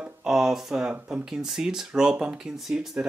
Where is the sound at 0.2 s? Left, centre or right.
Centre.